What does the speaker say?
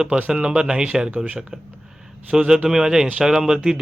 Personal number नाही share करू शकत. सो जर तुम्ही माझ्या इंस्टाग्रामवरती.